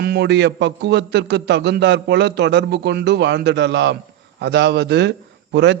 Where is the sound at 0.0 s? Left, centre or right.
Right.